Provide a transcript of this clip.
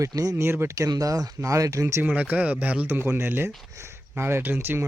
ಬಿಟ್ನಿ. ನೀರು ಬಿಟ್ಕೆಂದ ನಾಳೆ ಡ್ರಿಂಚಿಂಗ್ ಮಾಡೋಕೆ ಬ್ಯಾರಲ್ ತುಂಬ್ಕೊಂಡೆ ಅಲ್ಲಿ. ನಾಳೆ ಡ್ರಿಂಚಿಂಗ್.